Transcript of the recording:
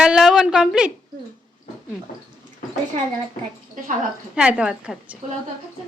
লবণ কমপ্লিট। সাদা ভাত খাচ্ছি। হ্যাঁ, তো ভাত খাচ্ছে। পোলাও তো খাচ্ছে।